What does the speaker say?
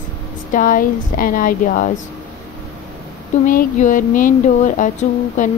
styles and ideas to make your main door a true